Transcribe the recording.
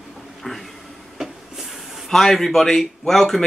Hi everybody, welcome